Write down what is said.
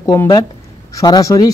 Combat সরাসরি।